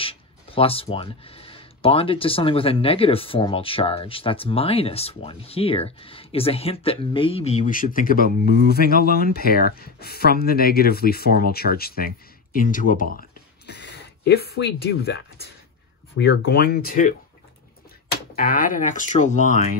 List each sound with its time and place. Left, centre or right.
0.0 s speech: centre; by 15.1 s left
16.2 s speech: left
18.3 s speech: left